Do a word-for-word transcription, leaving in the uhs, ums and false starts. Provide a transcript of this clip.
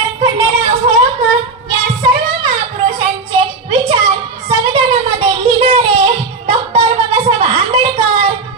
खंडेराव होळकर या सर्व महापुरुषांचे विचार संविधानामध्ये लिहिणारे डॉक्टर बाबासाहेब आंबेडकर.